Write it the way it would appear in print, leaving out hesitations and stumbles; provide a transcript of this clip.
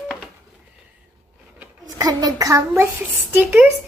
It's gonna come with stickers.